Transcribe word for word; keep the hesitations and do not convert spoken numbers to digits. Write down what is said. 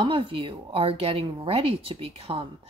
Some of you are getting ready to become